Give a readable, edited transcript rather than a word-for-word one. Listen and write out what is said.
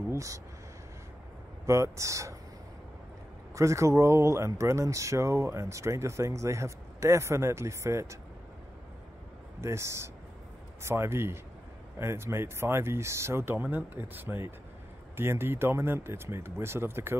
Rules. But Critical Role and Brennan's show and Stranger Things, they have definitely fed this 5e, and it's made 5e so dominant, it's made D&D dominant, it's made Wizard of the Coast.